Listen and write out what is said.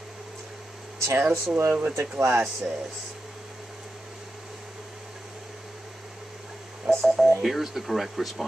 Chancellor with the glasses. What's his name? Here's the correct response.